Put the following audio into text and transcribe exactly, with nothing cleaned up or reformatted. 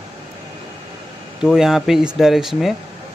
तो यहाँ पे इस डायरेक्शन में।